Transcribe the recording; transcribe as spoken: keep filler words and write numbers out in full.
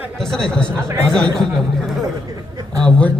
तसं नाही, तसं नाही. माझं ऐकून घ्या. हा, वन.